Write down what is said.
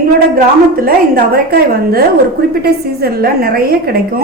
எங்களோட கிராமத்தில் இந்த அவரைக்காய் வந்து ஒரு குறிப்பிட்ட சீசனில் நிறைய கிடைக்கும்.